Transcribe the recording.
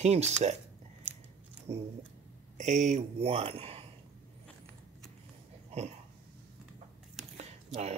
Team set A1. I